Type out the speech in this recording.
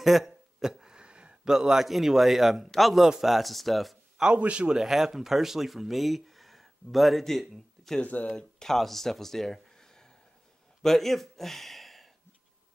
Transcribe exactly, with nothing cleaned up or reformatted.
But like anyway, um, I love fights and stuff. I wish it would have happened personally for me, but it didn't because uh, cops and stuff was there. But if.